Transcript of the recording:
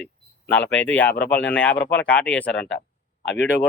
45, 50 రూపాయలు. నిన్న 50 రూపాయలు కాట చేశారంట. ఆ వీడియో కూడా.